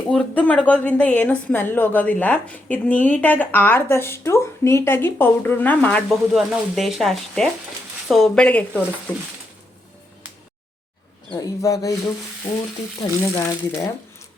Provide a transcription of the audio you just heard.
ಹುರ್ದು ಮಡಗೋದ್ರಿಂದ ಏನು ಸ್ಮೆಲ್ ಹೋಗೋದಿಲ್ಲ. ಇದು ನೀಟಾಗಿ ಆರ್ದಷ್ಟು ನೀಟಾಗಿ ಪೌಡ್ರನ್ನ ಮಾಡಬಹುದು ಅನ್ನೋ ಉದ್ದೇಶ ಅಷ್ಟೇ. ಸೊ ಬೆಳಗ್ಗೆ ತೋರಿಸ್ತೀನಿ. ಇವಾಗ ಇದು ಪೂರ್ತಿ ತಣ್ಣಗಾಗಿದೆ.